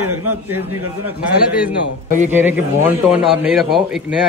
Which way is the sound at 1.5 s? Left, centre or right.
Centre.